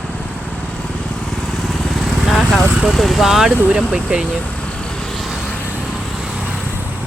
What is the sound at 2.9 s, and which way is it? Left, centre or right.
Speech, centre.